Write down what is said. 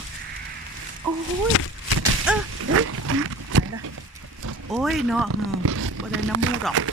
โอ้ย เออเอ้ยไหนล่ะ โอ้ยเนาะบ่ได้น้ำมูดอก